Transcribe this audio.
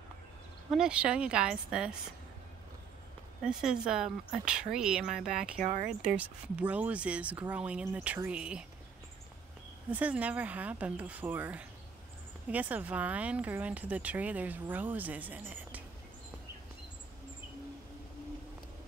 I want to show you guys this. This is a tree in my backyard. There's roses growing in the tree. This has never happened before. I guess a vine grew into the tree. There's roses in it.